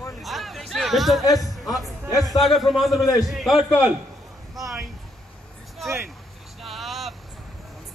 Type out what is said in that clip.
Mr. S. Sagar from Andhra Pradesh, third call. 9, 10.